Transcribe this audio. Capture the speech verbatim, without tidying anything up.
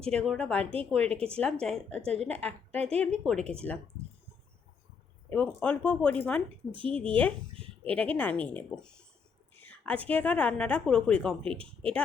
জিরে গুঁড়োটা বাড়িতেই করে রেখেছিলাম, যাই যার জন্য একটাতেই আমি করে রেখেছিলাম। এবং অল্প পরিমাণ ঘি দিয়ে এটাকে নামিয়ে নেব। আজকেকার রান্নাটা পুরোপুরি কমপ্লিট। এটা।